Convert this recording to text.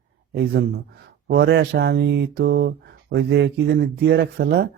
এই জন্য। পরে আসা আমি তো ওই যে কি জানি দিয়ে রাখছিলা।